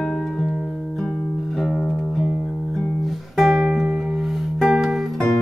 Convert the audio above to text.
(no speech)